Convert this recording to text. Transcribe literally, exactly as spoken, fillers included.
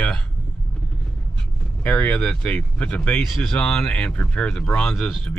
Uh, area that they put the bases on and prepare the bronzes to be.